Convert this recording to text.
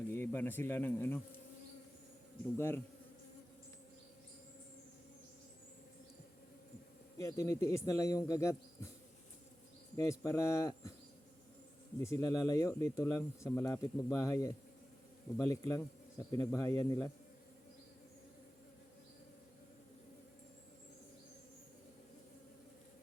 Nag-iiba na sila ng ano, lugar. Kaya tinitiis na lang yung kagat, guys, para hindi sila lalayo. Dito lang sa malapit magbahay, eh. Babalik lang sa pinagbahayan nila.